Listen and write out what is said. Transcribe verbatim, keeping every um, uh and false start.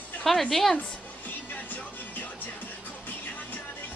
Connor, dance.